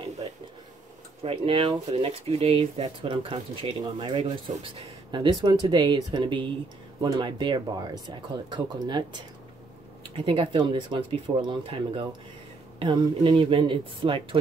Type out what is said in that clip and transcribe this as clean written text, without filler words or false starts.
But right now, for the next few days, that's what I'm concentrating on, my regular soaps. Now this one today is going to be one of my Bare Bars. I call it Coconut. I think I filmed this once before a long time ago. In any event, it's like